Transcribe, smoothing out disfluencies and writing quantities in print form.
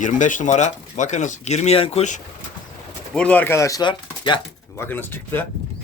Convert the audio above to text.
25 numara. Bakınız girmeyen kuş. Burada arkadaşlar. Gel. Bakınız çıktı.